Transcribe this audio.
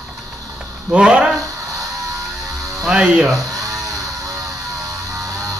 Bora. Aí, ó.